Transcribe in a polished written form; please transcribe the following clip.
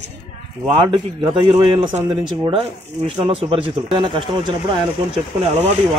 వార్డుకి గత 20 ఏళ్ళ సంది నుంచి కూడా విష్ణన్న సుపరిచితుడు. ఏదైనా కష్టం వచ్చినప్పుడు ఆయనతో చెప్పుకునే అలవాటు.